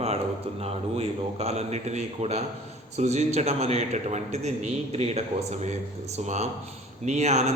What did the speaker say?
వాడవుతున్నాడు. ఈ లోకాలన్నిటినీ కూడా సృజించడం అనేటటువంటిది నీ క్రీడ కోసమే సుమా, నీ ఆనందం.